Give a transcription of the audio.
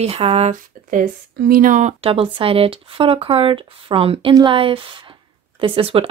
We have this Mino double-sided photo card from InLife. This is what